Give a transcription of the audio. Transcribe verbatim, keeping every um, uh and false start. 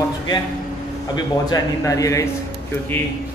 पहुंच चुके हैं। अभी बहुत ज़्यादा नींद आ रही है गाइस, क्योंकि।